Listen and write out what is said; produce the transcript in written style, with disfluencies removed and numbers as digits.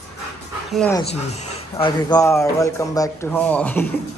لے جی، آخرکار welcome back to home.